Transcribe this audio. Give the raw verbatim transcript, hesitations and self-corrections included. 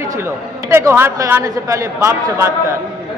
ছিল। बेटे को हाथ लगाने से पहले बाप से बात कर।